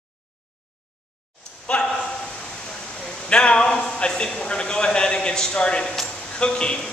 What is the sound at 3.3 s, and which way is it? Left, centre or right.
A man's voice, left.